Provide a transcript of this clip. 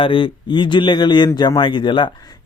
ಈ ಜಿಲ್ಲೆಗಳು ಏನು ಜಮಾ ಆಗಿದೆಯಲ್ಲ.